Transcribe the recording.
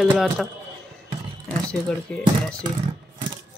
चल रहा था, ऐसे करके ऐसे।